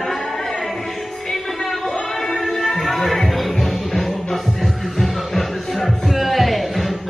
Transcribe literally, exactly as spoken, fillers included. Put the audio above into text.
Good.